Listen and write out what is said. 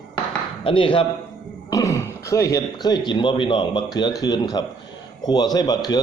อันนี้ครับ เคยเฮ็ดเคยกินบ่พี่น้องบักเขือคืนครับขั่วใส่บักเขือ